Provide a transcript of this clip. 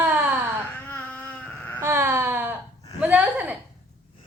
હા, મજા આવે છે ને?